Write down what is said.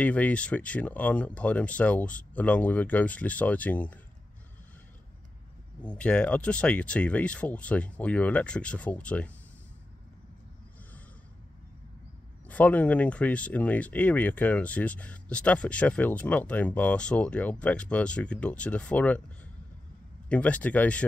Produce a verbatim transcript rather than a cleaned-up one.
T V switching on by themselves, along with a ghostly sighting. Yeah, I'd just say your T V's faulty, or your electrics are faulty. Following an increase in these eerie occurrences, the staff at Sheffield's Meltdown Bar sought the help of experts who conducted a thorough investigation.